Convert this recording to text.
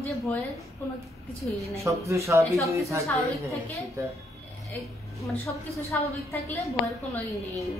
যে ভয়ের কোনো কিছুই নাই, সবকিছু স্বাভাবিক থাকে, মানে সবকিছু স্বাভাবিক থাকলে ভয়ের কোনো ই নেই।